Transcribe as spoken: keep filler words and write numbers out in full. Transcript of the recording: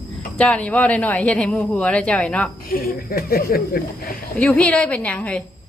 เจ้านี่เว่าได้หน่อยเฮ็ดให้หมู่หัวได้เจ้าไอ้เนาะ อยู่พี่เลยเป็นหยังเฮ้ย